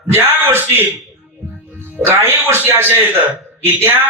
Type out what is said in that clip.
ज्या गोष्टी, काही गोष्टी अशा येतात की त्या.